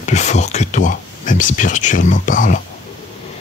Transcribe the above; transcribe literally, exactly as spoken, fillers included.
Plus fort que toi, même spirituellement parlant.